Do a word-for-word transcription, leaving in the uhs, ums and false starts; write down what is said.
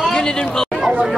Gilid din po.